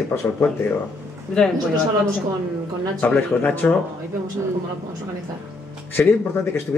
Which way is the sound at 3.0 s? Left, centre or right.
Left.